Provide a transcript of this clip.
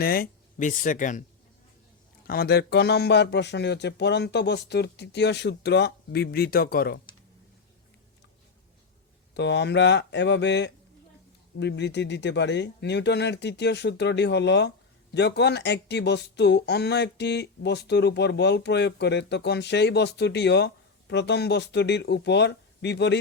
নেয় 20 সেকেন্ড। আমাদের ক নম্বর প্রশ্নটি হচ্ছে, পড়ন্ত বস্তুর তৃতীয় সূত্র বিবৃত করো। তো আমরা এভাবে বিবৃতি দিতে পারি। নিউটনের তৃতীয় সূত্রটি হলো, যখন একটি বস্তু অন্য একটি বস্তুর উপর বল প্রয়োগ করে, তখন সেই বস্তুটিও প্রথম বস্তুটির উপর বিপরীত।